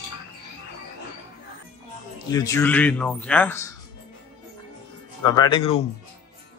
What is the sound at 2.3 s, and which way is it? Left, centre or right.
Speech, centre.